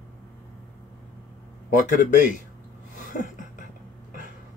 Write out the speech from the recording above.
What could it be?